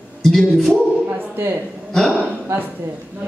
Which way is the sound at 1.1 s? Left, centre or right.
Right.